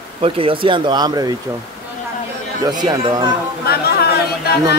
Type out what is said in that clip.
Porque yo sí ando hambre, bicho. Yo sí ando hambre. Vamos ahorita. No.